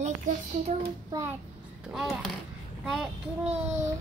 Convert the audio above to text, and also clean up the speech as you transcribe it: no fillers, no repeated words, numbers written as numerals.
Lego ketupat. Kayak gini.